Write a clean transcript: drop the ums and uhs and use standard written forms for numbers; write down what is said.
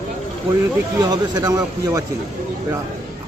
পরিণতি কী হবে সেটা আমরা খুঁজে পাচ্ছি না।